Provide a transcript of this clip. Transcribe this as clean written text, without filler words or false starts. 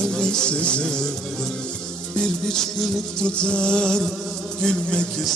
Sezimde bir hıçkırık tutar, gülmek.